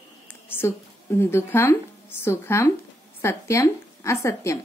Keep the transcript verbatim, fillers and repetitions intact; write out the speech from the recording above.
സു- ദുഃഖം, സുഖം, സത്യം, അസത്യം.